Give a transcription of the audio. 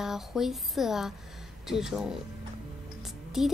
啊、灰色啊这种低。